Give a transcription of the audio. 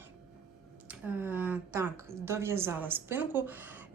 Так, дов'язала спинку.